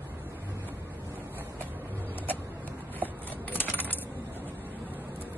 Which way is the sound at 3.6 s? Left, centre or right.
Left.